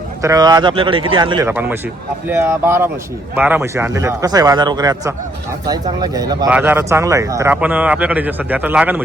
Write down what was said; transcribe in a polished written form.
तर आज आपल्याकडे किती आणलेले आहेत आपण म्हशी? आपल्या 12 म्हशी. 12 म्हशी आणलेल्या आहेत. कसं आहे बाजार वगैरे आजचा? आज चांगला घ्यायला. बाजार चांगला आहे. तर आपण आपल्याकडे जे सध्या आता लागण.